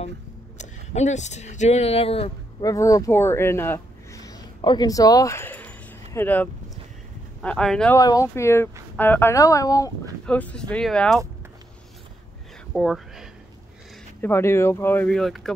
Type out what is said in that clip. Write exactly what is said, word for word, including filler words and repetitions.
Um, I'm just doing another river report in uh, Arkansas, and uh, I, I know I won't be, I, I know I won't post this video out, or if I do, it'll probably be like a couple.